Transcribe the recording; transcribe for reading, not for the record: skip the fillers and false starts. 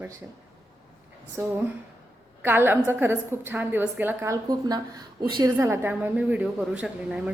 पडशील. सो काल आमचा खरंच खूप छान दिवस गेला. काल खूप ना उशीर झाला, त्यामुळे मी व्हिडिओ करू शकले नाही.